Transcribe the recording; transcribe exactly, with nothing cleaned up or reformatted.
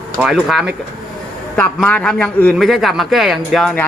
ขอให้ลูกค้าไม่ กลับมาทำอย่างอื่น ไม่ใช่กลับมาแก้อย่างเดียว